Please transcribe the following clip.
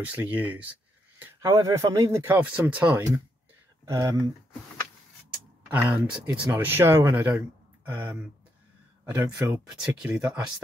Mostly use. However, if I'm leaving the car for some time, and it's not a show, and I don't feel particularly that.